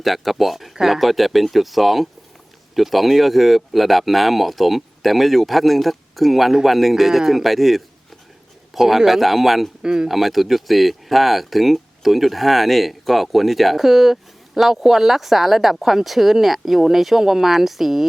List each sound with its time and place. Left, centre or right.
0.0 s speech: centre
9.8 s speech: centre
10.1 s speech: centre